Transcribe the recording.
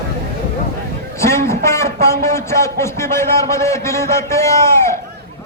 चिंचपाड पांगुळच्या कुस्ती मैदानमध्ये दिली जाते.